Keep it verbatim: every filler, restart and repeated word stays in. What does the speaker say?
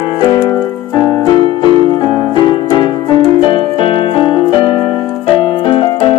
(no speech)